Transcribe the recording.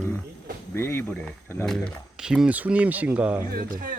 매입을 해, 전 남자가. 김수님 씨인가.